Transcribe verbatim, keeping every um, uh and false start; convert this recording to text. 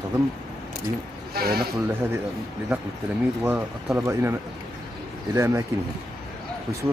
منتظم لنقل هذه لنقل التلاميذ والطلبة إلى إلى أماكنهم.